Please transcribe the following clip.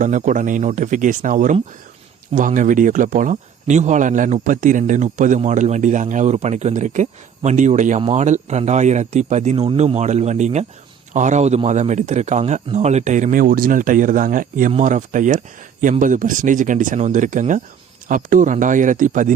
உடனுக்குடனே நோட்டிஃபிகேஷனாக வரும். வாங்க வீடியோக்குள்ளே போகலாம். நியூ ஹாலாண்டில் 3230 மாடல் வண்டி தாங்க விற்பனைக்கு வந்திருக்கு. வண்டியுடைய மாடல் 2011 மாடல் வண்டிங்க. ஆறாவது மாதம் எடுத்திருக்காங்க. நாலு டயருமே ஒரிஜினல் டயர் தாங்க. MRF tyre, 80% condition வந்துருக்குங்க. Up to 2010.